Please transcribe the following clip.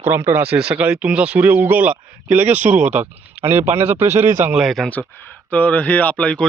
Crompton असेल, सकाळी तुमचा सूर्य उगवला की लगेच सुरू होतात आणि पाण्याचं प्रेशरही चांगलं आहे त्यांचं. तर हे आपला इको.